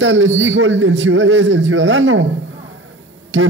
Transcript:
Les dijo el ciudadano que